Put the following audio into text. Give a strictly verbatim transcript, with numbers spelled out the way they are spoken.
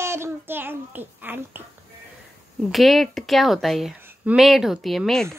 Aunty aunty. Gate क्या होता है? ये मेड होती है, मेड।